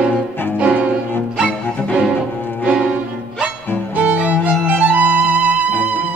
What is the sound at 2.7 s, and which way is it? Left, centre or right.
Music, centre.